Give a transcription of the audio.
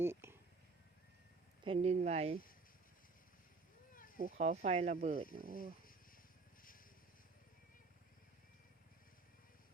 แผ่นดินไหว ภูเขาไฟระเบิดโอ้